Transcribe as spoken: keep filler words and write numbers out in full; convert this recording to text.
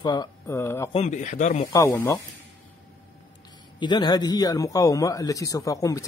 أقوم بإحضار مقاومة. إذن هذه هي المقاومة التي سوف أقوم.